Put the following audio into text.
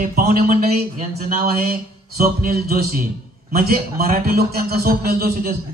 पाहुणे मंडळी, यांचं नाव आहे स्वप्नील जोशी. म्हणजे मराठी लोक त्यांचा स्वप्नील जोशी.